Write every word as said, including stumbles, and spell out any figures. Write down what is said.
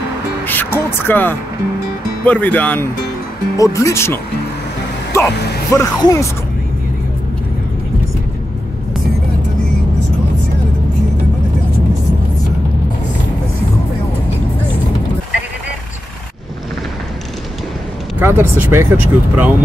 Škotska, prvi dan, odlično, top, vrhunsko. Kadar se špehački odpravimo.